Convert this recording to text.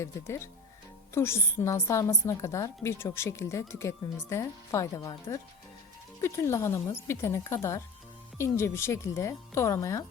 Sebzedir. Turşusundan sarmasına kadar birçok şekilde tüketmemizde fayda vardır. Bütün lahanamız bitene kadar ince bir şekilde doğramaya